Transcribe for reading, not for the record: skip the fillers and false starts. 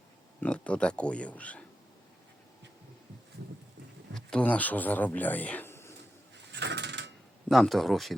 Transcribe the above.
Ну, то такое вже. Хто на що заробляє. Нам то гроші.